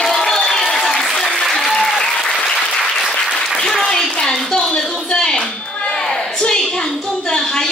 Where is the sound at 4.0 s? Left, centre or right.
Centre.